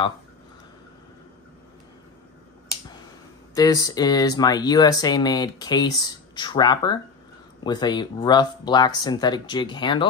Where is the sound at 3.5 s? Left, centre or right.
Centre.